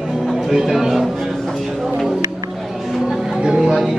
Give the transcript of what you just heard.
Ganun nga.